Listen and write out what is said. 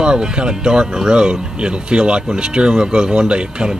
Car will kind of dart in the road. It'll feel like when the steering wheel goes one day, it kind of